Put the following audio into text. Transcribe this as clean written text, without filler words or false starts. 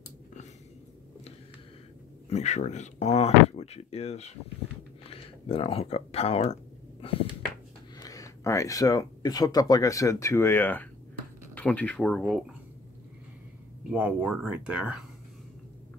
Make sure it is off, which it is. Then I'll hook up power. All right, so it's hooked up, like I said, to a 24 volt wall wart right there.